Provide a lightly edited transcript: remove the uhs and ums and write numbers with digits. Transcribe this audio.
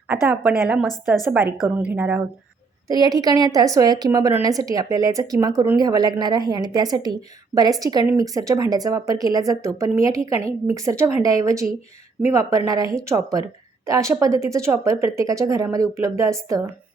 आता आपण याला मस्त असं बारीक करून घेणार आहोत. तर या ठिकाणी आता सोया किमा बनवण्यासाठी आपल्याला याचा किमा करून घ्यावा लागणार आहे आणि त्यासाठी बऱ्याच ठिकाणी मिक्सरच्या भांड्याचा वापर केला जातो, पण मी या ठिकाणी मिक्सरच्या भांड्याऐवजी मी वापरणार आहे चॉपर. तर अशा पद्धतीचं चॉपर प्रत्येकाच्या घरामध्ये उपलब्ध असतं.